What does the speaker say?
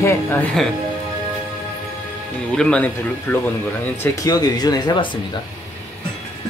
아, 예. 오랜만에 불러보는 거라 제 기억에 의존해서 해봤습니다.